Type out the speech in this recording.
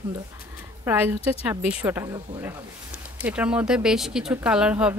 সুন্দর। প্রাইস হচ্ছে 2600 টাকা করে। এটার মধ্যে বেশ কিছু কালার হবে।